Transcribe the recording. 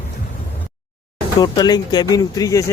Totalling cabin ઉતરી જશે.